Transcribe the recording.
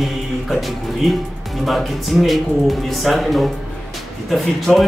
Catégorie ny marketing et commercial ianao, dia tafiditra ao.